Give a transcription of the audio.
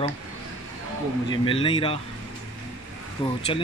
रहा हूँ, वो मुझे मिल नहीं रहा। तो चलें।